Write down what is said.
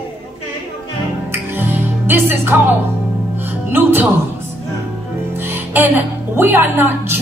This is called new tongues. And we are not